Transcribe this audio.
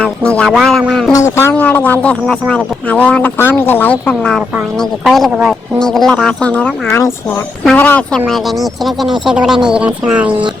இன்னைக்கு அபாரமா இன்னைக்கு ஃபேமிலியோட ஜாலியாக சந்தோஷமா இருக்கும். அதே மட்டும் ஃபேமிலி லைஃப் நல்லா இருக்கும். இன்னைக்கு கோயிலுக்கு போய். இன்னைக்கு உள்ள ராசியா நிறம் ஆரஞ்சு நிறம். மகராசி அம்மா, நீங்க சின்ன சின்ன விஷயத்தை விட இன்னைக்கு டென்ஷன் ஆவீங்க.